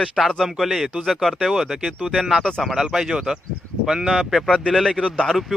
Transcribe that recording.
Star चमकले. तुझं कर्तव्य होतं की तू त्यांना आता सांभाळायला पाहिजे होतं, पण पेपरात दिलेलं आहे की तू दारू पिऊ.